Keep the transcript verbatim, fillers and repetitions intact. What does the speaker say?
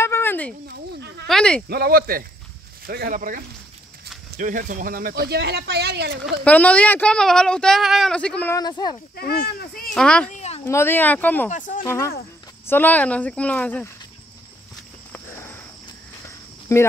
Wendy. Wendy. No la bote. Tráigasela para acá. Yo dije, somos una meta. O llévesela para allá, dígale. Pero no digan cómo, solo ustedes háganlo así como lo van a hacer. Ustedes háganlo así. Ajá. No digan, no digan cómo. Pasó, Ajá. Solo háganlo así como lo van a hacer. Mira.